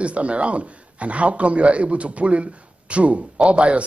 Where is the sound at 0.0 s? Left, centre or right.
Right.